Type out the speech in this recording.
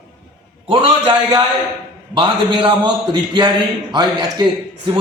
কোনো জায়গায় বাঁধ মেরামত, রিপেয়ারিং হয়নি। আজকে।